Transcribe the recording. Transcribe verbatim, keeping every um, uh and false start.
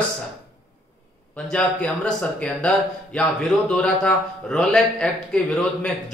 पंजाब के अमृतसर के अंदर यहाँ विरोध हो रहा था रॉलेट एक्ट के विरोध में।